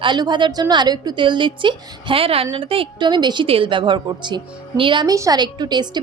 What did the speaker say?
আলু ভাজার জন্য আরও একটু তেল দিচ্ছি। হ্যাঁ, রান্নাটাতে একটু আমি বেশি তেল ব্যবহার করছি। নিরামিষ আর একটু টেস্টি।